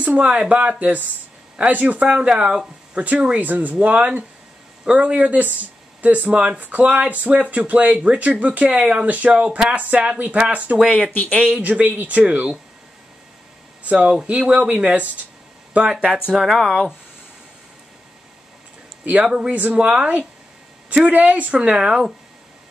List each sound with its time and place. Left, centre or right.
0.1 s speech: right
11.1 s speech: left
11.4 s speech: right
13.8 s speech: right
16.3 s speech: centre
19.2 s speech: centre
19.5 s speech: right
21.5 s speech: centre